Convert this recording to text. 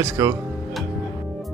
It's cool.